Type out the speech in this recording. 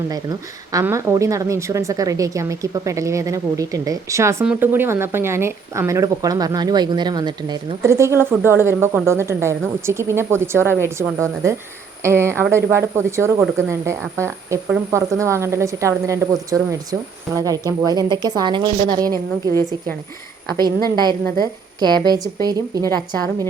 ഉണ്ടായിരുന്നു. അമ്മ ഓടി നടന്ന് ഇൻഷുറൻസ് ഒക്കെ റെഡിയാക്കി. അമ്മയ്ക്ക് ഇപ്പോൾ പെടലി വേദന കൂടിയിട്ടുണ്ട്. ശ്വാസം മുട്ടും കൂടി വന്നപ്പോൾ ഞാൻ അമ്മനോട് പൊക്കോളം പറഞ്ഞു. അനു വൈകുന്നേരം വന്നിട്ടുണ്ടായിരുന്നു. രാത്രിത്തേക്കുള്ള ഫുഡ് അവൾ വരുമ്പോൾ കൊണ്ടുവന്നിട്ടുണ്ടായിരുന്നു. ഉച്ചയ്ക്ക് പിന്നെ പൊതിച്ചോറാണ് മേടിച്ച് കൊണ്ടുവന്നത്. അവിടെ ഒരുപാട് പൊതിച്ചോറ് കൊടുക്കുന്നുണ്ട്. അപ്പോൾ എപ്പോഴും പുറത്തുനിന്ന് വാങ്ങണ്ടല്ലോ വെച്ചിട്ട് അവിടെ നിന്ന് 2 പൊതിച്ചോറ് മേടിച്ചു. ഞങ്ങൾ കഴിക്കാൻ പോകും. അതിൽ എന്തൊക്കെ സാധനങ്ങളുണ്ടെന്ന് അറിയാൻ എന്നും ക്യൂരിയോസിറ്റിയാണ്. അപ്പോൾ ഇന്നുണ്ടായിരുന്നത് കാബേജ് ഉപ്പേരിയും പിന്നെ ഒരു അച്ചാറും പിന്നെ.